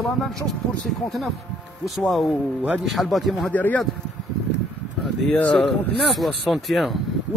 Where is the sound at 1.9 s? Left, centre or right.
Centre.